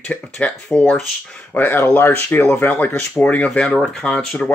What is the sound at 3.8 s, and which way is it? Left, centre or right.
Speech, centre.